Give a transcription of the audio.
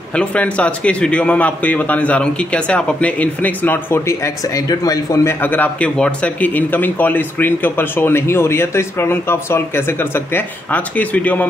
Hello friends, आज के इस वीडियो में मैं आपको ये बताने जा रहा हूँ कि कैसे आप अपने Infinix Note 40X Android mobile phone में अगर आपके व्हाट्सएप की incoming call screen के ऊपर शो नहीं हो रही है तो इस प्रॉब्लम को आप सॉल्व कैसे कर सकते हैं। आज के इस वीडियो में।